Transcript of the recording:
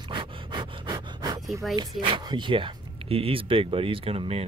If he bites you. Yeah, he's big, but he's gonna manage.